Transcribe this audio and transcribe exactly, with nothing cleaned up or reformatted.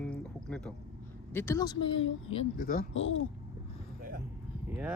Hook nito. Dito lang sa may ano, yan. Dito? Oo. Yeah.